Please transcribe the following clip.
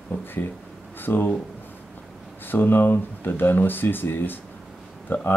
Okay, so now the diagnosis is the